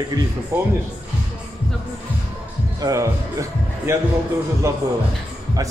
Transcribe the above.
Гриффин, помнишь? Забыла. Я думал, ты уже забыла. А